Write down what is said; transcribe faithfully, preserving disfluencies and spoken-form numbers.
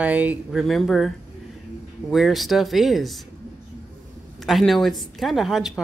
I remember where stuff is. I know it's kinda hodgepodge.